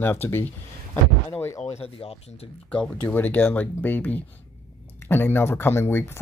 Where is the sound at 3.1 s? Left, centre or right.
Left.